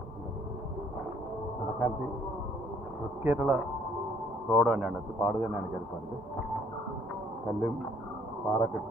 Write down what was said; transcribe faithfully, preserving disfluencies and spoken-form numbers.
നടക്കാൻ റിസ്കി ആയിട്ടുള്ള റോഡ് തന്നെയാണ്, ഇത് പാട് തന്നെയാണ് കയറിപ്പോയത്. കല്ലും പാറ.